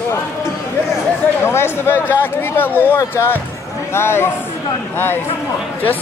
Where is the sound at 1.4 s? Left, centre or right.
Left.